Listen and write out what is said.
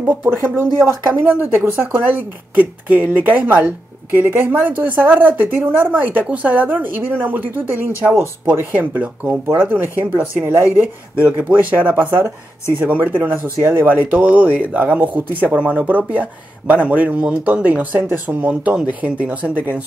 Vos, por ejemplo, un día vas caminando y te cruzás con alguien que le caes mal, entonces agarra, te tira un arma y te acusa de ladrón y viene una multitud y te lincha a vos, por ejemplo. Como por darte un ejemplo así en el aire de lo que puede llegar a pasar si se convierte en una sociedad de vale todo, de hagamos justicia por mano propia. Van a morir un montón de inocentes, un montón de gente inocente que en